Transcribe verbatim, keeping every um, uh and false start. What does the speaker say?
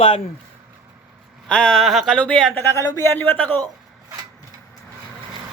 Ah, Kalubian, taga Kalubian liwat ako.